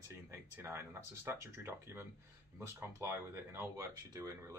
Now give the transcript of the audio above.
1989, and that's a statutory document. You must comply with it in all works you do in relation.